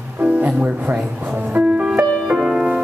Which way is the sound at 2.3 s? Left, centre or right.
Centre.